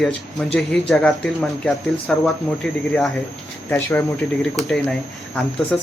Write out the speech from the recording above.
म्हणजे ही जगातील मणक्यातील सर्वात मोठी डिग्री आहे. त्याशिवाय मोठी डिग्री कुठेही नाही. आणि तसंच.